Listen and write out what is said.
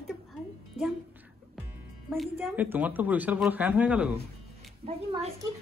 তোমার তো বিশাল বড় ফ্যান হয়ে গেল। বাজি মাছটি।